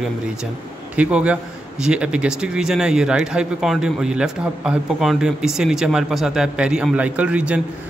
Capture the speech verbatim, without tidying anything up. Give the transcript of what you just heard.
Reason. ठीक हो गया। ये एपिगैस्ट्रिक रीजन है, ये राइट हाइपोकॉन्ड्रियम और ये लेफ्ट हाइपोकॉन्ड्रियम। इससे नीचे हमारे पास आता है peri umbilical reason.